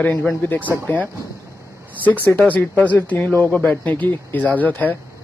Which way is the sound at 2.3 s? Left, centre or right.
Centre.